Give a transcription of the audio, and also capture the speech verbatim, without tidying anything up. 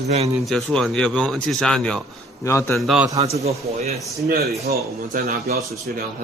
时间已经结束了，你也不用计时按钮，你要等到它这个火焰熄灭了以后，我们再拿标尺去量它。